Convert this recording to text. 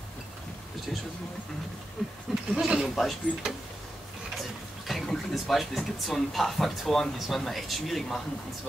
Verstehst du, was ich meine? Mhm. Hast du ein Beispiel? Also kein konkretes Beispiel. Es gibt so ein paar Faktoren, die es manchmal echt schwierig machen. Und zwar